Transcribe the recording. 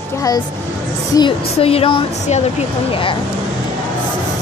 Because so you don't see other people here.